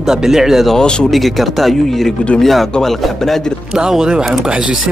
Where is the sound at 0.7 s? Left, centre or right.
Centre.